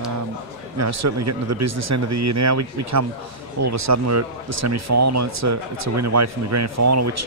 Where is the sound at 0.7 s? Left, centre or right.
Right.